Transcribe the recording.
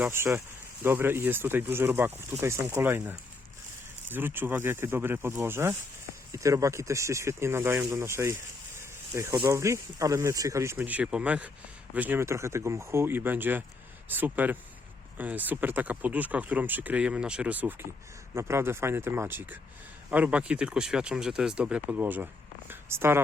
Zawsze dobre i jest tutaj dużo robaków. Tutaj są kolejne. Zwróćcie uwagę, jakie dobre podłoże. I te robaki też się świetnie nadają do naszej hodowli, ale my przyjechaliśmy dzisiaj po mech. Weźmiemy trochę tego mchu i będzie super, super taka poduszka, którą przykryjemy nasze rosówki. Naprawdę fajny temacik. A robaki tylko świadczą, że to jest dobre podłoże. Stara.